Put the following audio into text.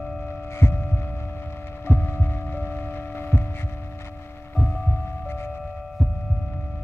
(no speech)